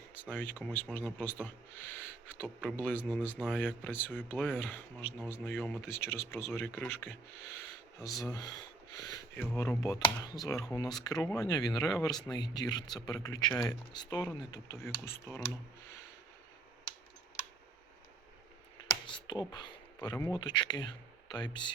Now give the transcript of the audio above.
Це навіть комусь можна просто, хто приблизно не знає, як працює плеєр, можна ознайомитись через прозорі кришки з його роботою. Зверху у нас керування, він реверсний, dir — це переключає сторони, тобто в яку сторону. Стоп, перемоточки, Type-C.